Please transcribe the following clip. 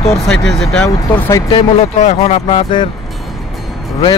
উত্তর সাইডে যেটা, উত্তর সাইডটাই মূলত এখন আপনাদের রেল।